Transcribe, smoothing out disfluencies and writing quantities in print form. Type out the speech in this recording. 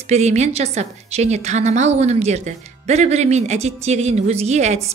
Эксперимент жасап және танымал өнімдерді бір-бірімен әдеттегіден өзге әдіс.